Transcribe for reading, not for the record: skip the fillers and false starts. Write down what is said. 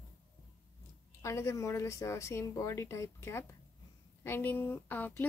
Another model is the same body type cap. And in clip